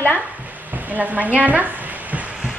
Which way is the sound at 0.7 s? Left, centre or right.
Right.